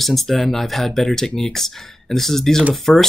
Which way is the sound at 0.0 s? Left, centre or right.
Centre.